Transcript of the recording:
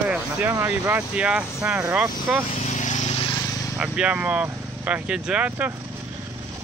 Siamo arrivati a San Rocco, abbiamo parcheggiato.